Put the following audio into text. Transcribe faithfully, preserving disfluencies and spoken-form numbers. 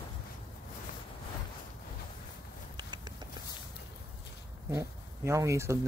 어? 야옹이 있었네.